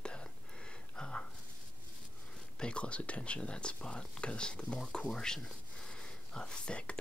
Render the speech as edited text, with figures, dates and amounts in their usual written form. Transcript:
That. Pay close attention to that spot because the more coarse and thick.